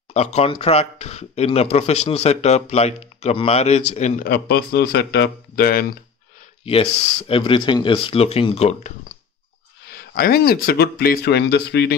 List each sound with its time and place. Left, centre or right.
0.1 s speech: left
6.6 s speech: left
9.8 s speech: left